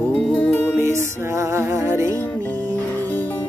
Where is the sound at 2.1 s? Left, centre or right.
Left.